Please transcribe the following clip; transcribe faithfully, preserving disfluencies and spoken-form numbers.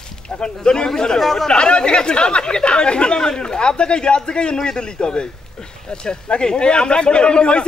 এখন দলীয় বিষয় আরে ওইদিকে আজ জায়গায় আজ জায়গায় নইয়ে দিতে হবে। আচ্ছা নাকি আমরা ছোট।